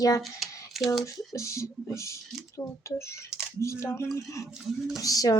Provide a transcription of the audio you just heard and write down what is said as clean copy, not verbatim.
Я ось тут ось так. Все.